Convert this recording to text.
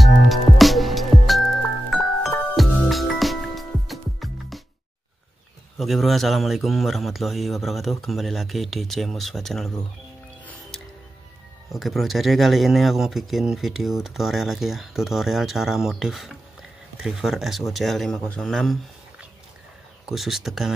Oke bro, assalamualaikum warahmatullahi wabarakatuh. Kembali lagi di Cemusfa Channel bro. Oke bro, jadi kali ini aku mau bikin video tutorial lagi ya. Tutorial cara modif driver SOCL 506 khusus tegangan.